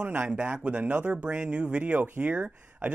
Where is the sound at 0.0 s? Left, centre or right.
Right.